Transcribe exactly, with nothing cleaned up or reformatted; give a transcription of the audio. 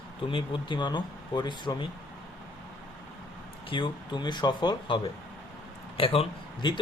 তুমি বুদ্ধিমান ও পরিশ্রমী। কিউ, তুমি সফল হবে। এখন দ্বিতীয়।